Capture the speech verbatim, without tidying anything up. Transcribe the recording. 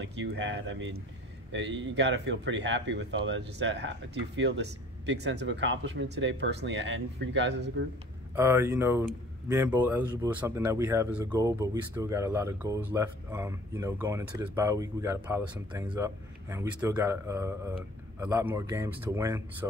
Like you had, I mean, you got to feel pretty happy with all that. Just that, how, do you feel this big sense of accomplishment today, personally, and for you guys as a group? Uh, you know, being bowl eligible is something that we have as a goal, but we still got a lot of goals left. Um, you know, going into this bye week, we got to polish some things up, and we still got a, a, a lot more games to win. So.